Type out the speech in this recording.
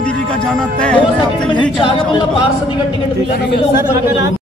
जी का जाना तय है, मैं आपसे यही कहना चाहूंगा। पार्षदी का टिकट मिले ना मिले, ऊपर।